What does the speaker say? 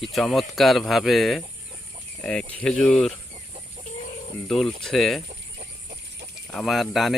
কি চমৎকারভাবে খেজুর দুলছে। আমার ডানে।